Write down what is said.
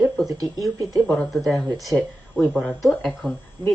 প্রতিটি ইউপিতে বরাদ্দ দেওয়া হয়েছে। ওই বরাদ্দ এখন।